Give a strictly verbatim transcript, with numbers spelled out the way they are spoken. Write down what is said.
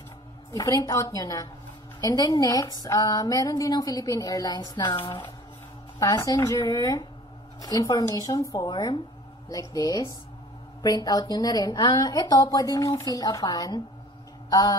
I-print out nyo na. And then next, uh, meron din ng Philippine Airlines ng passenger information form like this. Print out nyo na rin. Ah, uh, ito, pwede nyo fill upan. Uh,